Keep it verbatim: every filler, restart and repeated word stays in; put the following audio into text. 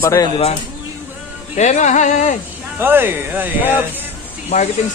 Pa rin, di ba? Kaya na, hi, hi, hi. Hi, hi, yes. Marketing.